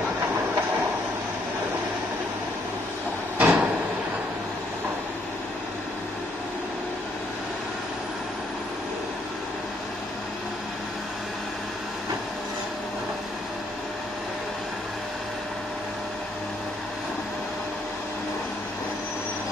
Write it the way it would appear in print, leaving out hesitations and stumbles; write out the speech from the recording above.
(no speech)